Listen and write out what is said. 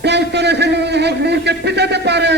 পল্টনে সে নুরুল হক নূরকে পিটাতে পারে।